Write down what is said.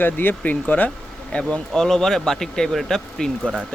দিয়ে প্রিন্ট করা এবং all over batik টাইপের এটা প্রিন্ট করা। তো।